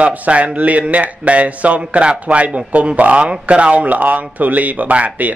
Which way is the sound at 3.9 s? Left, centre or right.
Right.